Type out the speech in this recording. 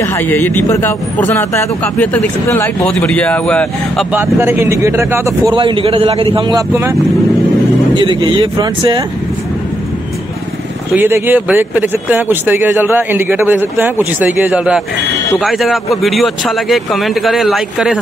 High है, ये deeper का पोर्शन आता है, तो काफी हद तक देख सकते हैं लाइट बहुत ही बढ़िया आया हुआ है। अब बात करें इंडिकेटर का, तो 4Y indicator जला के दिखाऊंगा आपको मैं। ये देखिए ये फ्रंट से है, तो ये देखिए ब्रेक पे देख सकते हैं कुछ इस तरीके से चल रहा है, इंडिकेटर पे देख सकते हैं कुछ इस तरीके से चल रहा है। तो गाइस अगर आपको वीडियो अच्छा लगे कमेंट करें, लाइक करें।